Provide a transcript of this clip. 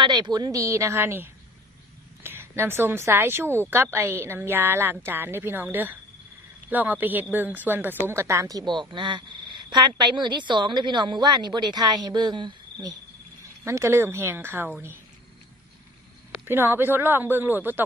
ได้ผลดีนะคะนี่ น้ำส้มสายชูกับไอ้น้ำยาล้างจานเด้อพี่น้องเด้อ ลองเอาไปเฮ็ดเบิ่ง ส่วนผสมก็ตามที่บอกนะคะ ผ่านไปมื้อที่สองเด้อพี่น้อง มื้อวานนี้บ่ได้ถ่ายให้เบิ่ง นี่ มันก็เริ่มแห้งเข้านี่ พี่น้องเอาไปทดลองเบิ่งโลด บ่ต้อ